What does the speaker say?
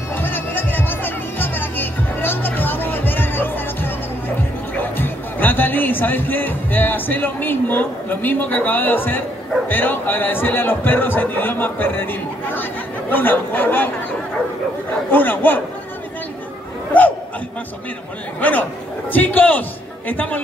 Bueno, espero que la pasen lindo para que pronto podamos volver a realizar otro evento como este. Natalie, ¿sabes qué? Hacé lo mismo que acabas de hacer, pero agradecerle a los perros en idioma perreril. Una, wow, wow. Una, wow. Wow. Ay, más o menos, ponele. Bueno, chicos, estamos.